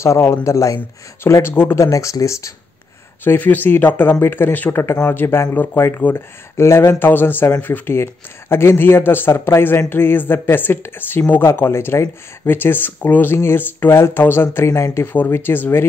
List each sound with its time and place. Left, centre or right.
0.0 s speech: left
1.2 s speech: left
1.8 s speech: left
3.3 s speech: left
14.7 s speech: left
15.2 s speech: left